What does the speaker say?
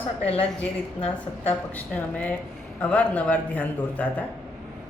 પહેલાં જે રીતના સત્તા પક્ષને અમે અવારનવાર ધ્યાન દોરતા હતા.